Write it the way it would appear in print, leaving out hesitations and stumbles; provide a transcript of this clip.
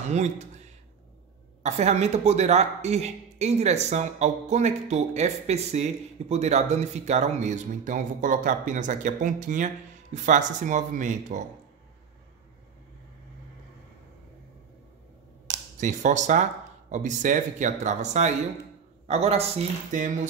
Muito, a ferramenta poderá ir em direção ao conector FPC e poderá danificar ao mesmo. Então eu vou colocar apenas aqui a pontinha e faço esse movimento, ó. Sem forçar, observe que a trava saiu. Agora sim temos